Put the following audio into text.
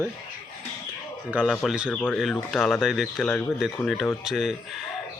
গালা পালিশের পর এর লুকটা আলাদাই দেখতে লাগবে। দেখুন, এটা হচ্ছে।